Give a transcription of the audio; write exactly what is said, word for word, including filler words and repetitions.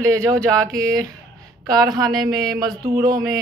ले जाओ जाके कारखाने में, मज़दूरों में।